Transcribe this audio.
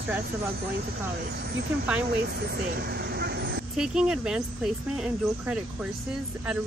Stress about going to college. You can find ways to save. Taking advanced placement and dual credit courses at a